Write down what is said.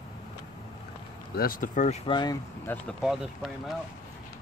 That's the first frame. That's the farthest frame out.